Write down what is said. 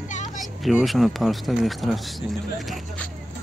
Ҷавошона парфта гирифта рафтистем.